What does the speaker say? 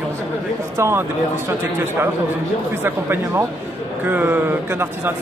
Pourtant des professions intellectuelles supérieures qui ont besoin de beaucoup plus d'accompagnement qu'un artisan.